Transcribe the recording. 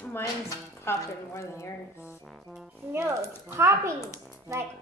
Mine's popping more than yours. No, it's popping like.